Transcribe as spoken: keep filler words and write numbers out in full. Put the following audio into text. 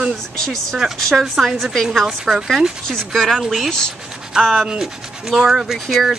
She shows signs of being housebroken. She's good on leash. Um, Laura over here.